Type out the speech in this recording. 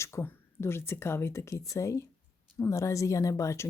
Дуже цікавий такий цей. Ну, наразі я не бачу.